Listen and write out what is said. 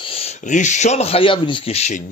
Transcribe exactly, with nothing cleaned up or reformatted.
Rishon Chayav.